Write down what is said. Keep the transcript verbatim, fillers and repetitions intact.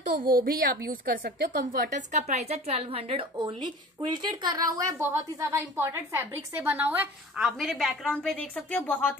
तो वो भी आप यूज कर सकते हो। कंफर्टर्स का प्राइस है twelve hundred only. Quilted कर रहा हुआ है, बहुत ही ज्यादा इंपॉर्टेंट फैब्रिक से बना हुआ है। आप मेरे बैकग्राउंड पे देख सकते हो, बहुत।